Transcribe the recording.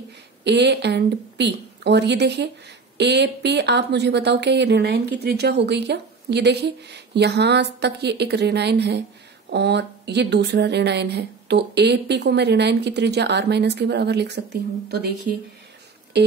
A and P, और ये देखिए AP, आप मुझे बताओ क्या ये ऋणायन की त्रिज्या हो गई क्या? ये देखिए यहां तक ये एक ऋणायन है और ये दूसरा ऋणायन है, तो AP को मैं ऋणायन की त्रिज्या R- के बराबर लिख सकती हूँ। तो देखिए।